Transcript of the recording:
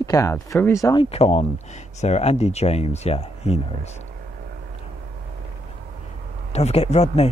For his icon. So Andy James, yeah, he knows. Don't forget Rodney.